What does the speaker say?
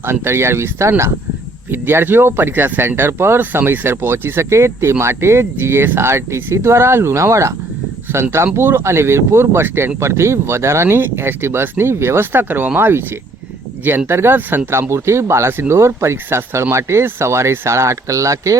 અંતરિયાળ વિસ્તારના વિદ્યાર્થીઓ પરીક્ષા સેન્ટર પર સમયસર પહોંચી શકે તે માટે જીએસઆરટીસી દ્વારા લુણાવાડા, સંતરામપુર અને વીરપુર બસ સ્ટેન્ડ પરથી વધારાની એસટી બસની વ્યવસ્થા કરવામાં આવી છે. જે અંતર્ગત સંતરામપુરથી બાલાસિનોર પરીક્ષા સ્થળ માટે સવારે 8:30 કલાકે.